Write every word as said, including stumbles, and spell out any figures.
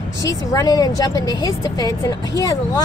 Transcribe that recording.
She's running and jumping to his defense, and he has a lot.